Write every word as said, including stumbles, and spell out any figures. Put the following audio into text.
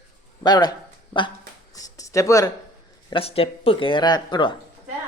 വാ ഇവിടെ വാ, സ്റ്റെപ്പ് കയറ്. എടാ, സ്റ്റെപ്പ് കയറാൻ ഇങ്ങോട്ട് വാ.